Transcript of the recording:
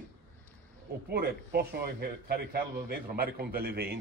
Oppure possono caricarlo da dentro, magari con delle venti.